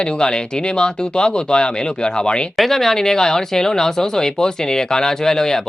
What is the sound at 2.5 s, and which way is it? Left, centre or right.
Speech, centre.